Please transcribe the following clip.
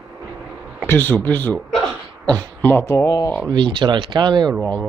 Più su, più su. Ma to, vincerà il cane o l'uomo?